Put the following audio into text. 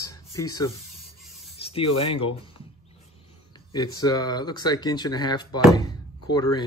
Piece of steel angle. It's looks like 1.5 inches by 1/4 inch.